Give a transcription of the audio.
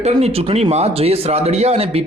કલેક્ટરની ચૂંટણીમાં જયેશ રાદડિયા અને